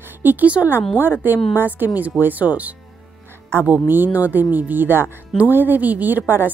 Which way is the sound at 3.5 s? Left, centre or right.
Right.